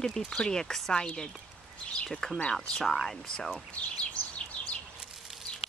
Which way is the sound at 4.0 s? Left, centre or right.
Left.